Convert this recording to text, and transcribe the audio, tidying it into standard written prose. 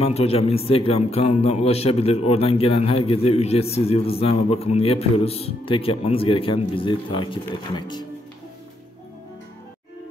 Hocam Instagram kanalından ulaşabilir. Oradan gelen herkese ücretsiz yıldızname bakımını yapıyoruz. Tek yapmanız gereken bizi takip etmek.